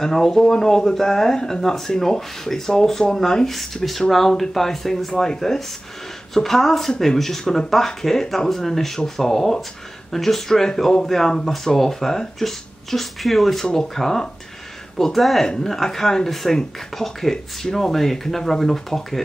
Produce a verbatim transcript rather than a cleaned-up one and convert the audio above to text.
And although I know they're there and that's enough, it's also nice to be surrounded by things like this. So part of me was just gonna back it, that was an initial thought, and just drape it over the arm of my sofa, just, just purely to look at. But then I kind of think pockets, you know me, I can never have enough pockets.